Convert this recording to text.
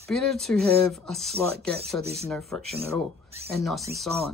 Better to have a slight gap so there's no friction at all and nice and silent.